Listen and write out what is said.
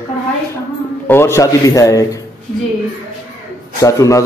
पढ़ाई कहाँ? और शादी भी है एक? जी। चाचू।